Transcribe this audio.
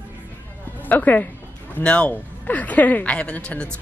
Okay. No. Okay. I haven't attended school.